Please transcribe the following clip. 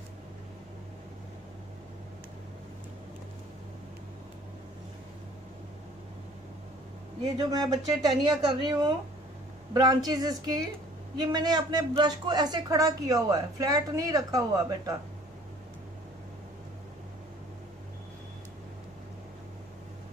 ये जो मैं बच्चे टहनियाँ कर रही हूँ ब्रांचेस इसकी, ये मैंने अपने ब्रश को ऐसे खड़ा किया हुआ है, फ्लैट नहीं रखा हुआ बेटा।